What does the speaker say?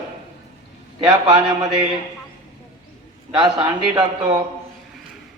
त्या पाण्यामध्ये डास अंडी टाकतो.